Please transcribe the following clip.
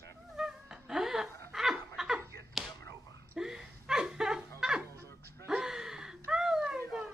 How much do you get for coming over? House calls are expensive. Oh my.